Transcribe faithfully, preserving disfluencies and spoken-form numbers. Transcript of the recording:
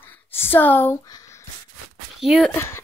So, you.